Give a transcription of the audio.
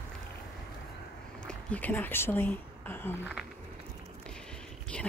You can actually